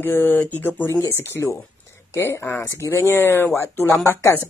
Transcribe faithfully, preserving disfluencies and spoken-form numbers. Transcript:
Hingga tiga puluh ringgit sekilo. Okey, ha, sekiranya waktu lambakan.